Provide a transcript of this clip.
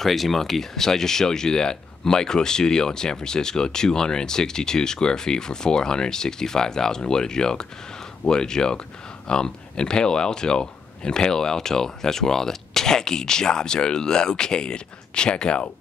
Crazy monkey. So I just showed you that micro studio in San Francisco, 262 square feet for $465,000. What a joke. What a joke. In Palo Alto, that's where all the techie jobs are located. Check out.